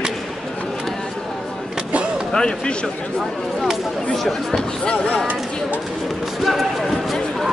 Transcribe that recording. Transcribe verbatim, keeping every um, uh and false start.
Даня, Фишер. Фишер. Да, да.